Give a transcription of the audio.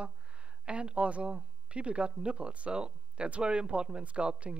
And also, people got nipples, so that's very important when sculpting.